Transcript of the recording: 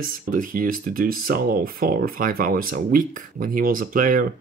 That he used to do solo 4 or 5 hours a week when he was a player.